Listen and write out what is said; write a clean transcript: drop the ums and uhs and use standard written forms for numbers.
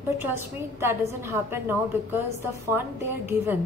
But trust me, that doesn't happen now because the fund they are given,